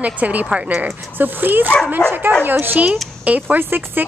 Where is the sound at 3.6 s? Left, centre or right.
Right.